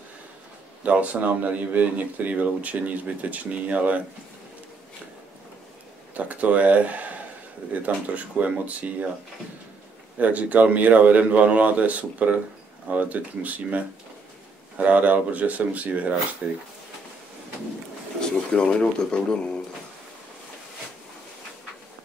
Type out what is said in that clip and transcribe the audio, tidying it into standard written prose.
Dál se nám nelíbí některé vyloučení zbytečný, ale tak to je. Je tam trošku emocí a jak říkal Míra, vedem 2-0, to je super, ale teď musíme hrát dál, protože se musí vyhrát 4. Přesilovky nám nejdou, to je pravda, no.